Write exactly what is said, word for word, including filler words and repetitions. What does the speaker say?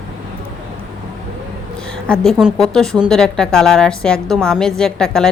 আর দেখুন কত সুন্দর একটা কালার আসছে, একদম আমেজ একটা কালার।